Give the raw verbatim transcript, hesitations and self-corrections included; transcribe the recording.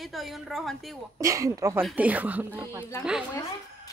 Y un rojo antiguo. Rojo antiguo. Y blanco hueso.